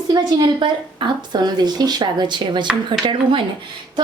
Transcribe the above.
Shiva channel પર આપ સૌનું દિલથી સ્વાગત છે. વજન ઘટાડવું હોય ને તો